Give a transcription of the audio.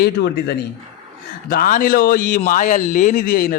ఎటువంటిదని, దానిలో ఈ మాయ లేనిది అయిన.